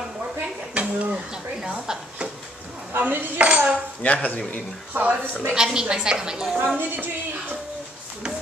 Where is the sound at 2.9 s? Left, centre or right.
Right.